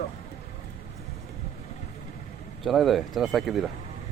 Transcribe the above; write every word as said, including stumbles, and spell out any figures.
ಚೆನ್ನಾಗಿದೆ, ಚೆನ್ನಾಗಿ ಸಾಕಿದ್ದೀರಾ.